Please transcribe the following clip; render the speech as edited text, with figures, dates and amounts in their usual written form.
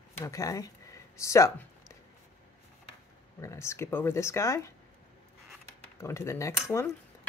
Okay, so we're going to skip over this guy, go into the next one.